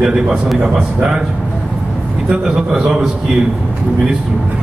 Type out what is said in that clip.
De adequação de capacidade e tantas outras obras que o ministro